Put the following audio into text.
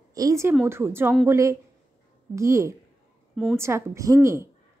এই যে মধু জঙ্গলে গিয়ে মৌচাক ভেঙে।